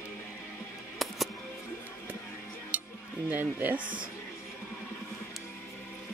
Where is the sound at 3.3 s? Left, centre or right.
Right.